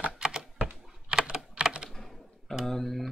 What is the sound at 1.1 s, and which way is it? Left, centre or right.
Typing, right.